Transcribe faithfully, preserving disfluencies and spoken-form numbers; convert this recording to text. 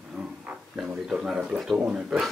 No? Dobbiamo ritornare a Platone.